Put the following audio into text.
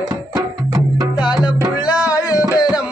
தலை புள்ள அழுவுற.